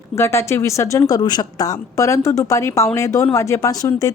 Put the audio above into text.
घटाचे विसर्जन करू शकता. परंतु दुपारी 1:45 वाजेपासून ते.